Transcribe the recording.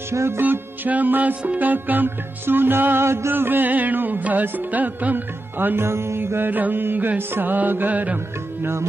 गुच्छमस्तकं सुनादवेणुहस्तकम् अनङ्गरङ्गसागरं।